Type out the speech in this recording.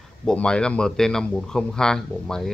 Bộ máy là MT5402, bộ máy.